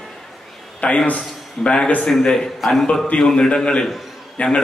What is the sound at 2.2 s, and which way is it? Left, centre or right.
Speech, centre.